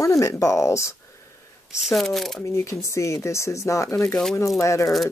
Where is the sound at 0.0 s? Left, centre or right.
Left.